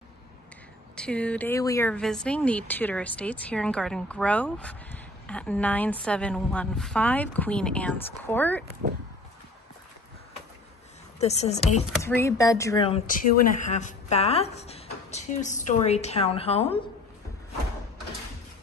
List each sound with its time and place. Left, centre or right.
0.9 s speech: centre
11.1 s speech: left
12.0 s speech: centre